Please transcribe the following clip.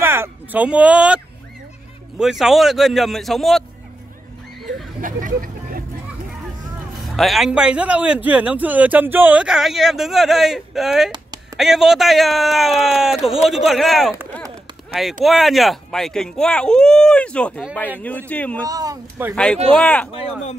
À, 61. 16 lại quên nhầm 61. Đấy, anh bay rất là uyển chuyển trong sự trầm trồ tất cả anh em đứng ở đây. Đấy. Anh em vỗ tay cổ vũ chú Tuấn thế nào. Hay quá nhỉ, bay kinh quá. Ui rồi, bay như chim. Hay quá.